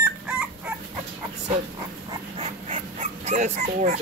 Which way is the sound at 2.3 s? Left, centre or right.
Right.